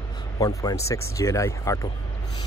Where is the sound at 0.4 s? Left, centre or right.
Centre.